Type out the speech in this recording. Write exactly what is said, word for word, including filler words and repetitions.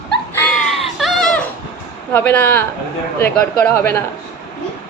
হবে না, রেকর্ড করা হবে না।